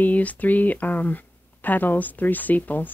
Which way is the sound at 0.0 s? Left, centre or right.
Left.